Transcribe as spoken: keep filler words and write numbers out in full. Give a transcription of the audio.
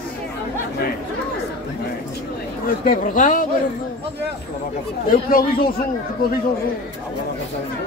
É verdade? É o que eu digo ao sul, o que eu digo ao sul.